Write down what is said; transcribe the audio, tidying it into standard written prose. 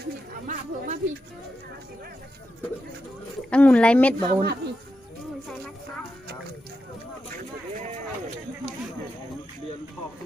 องุ่นไร้เม็ดบ่โอน องุ่นใส่มัทฉะ